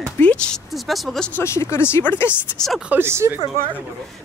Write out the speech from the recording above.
Beach. Het is best wel rustig zoals jullie kunnen zien, maar het is ook gewoon super warm.